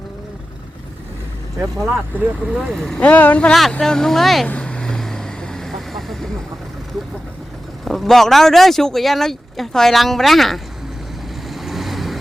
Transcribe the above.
แบบพลาดเลือกลงเลย เออ มันพลาดเดินลงเลย บอกเราเด้อ ชุกกะย่านเราถอยหลังไปนะฮะ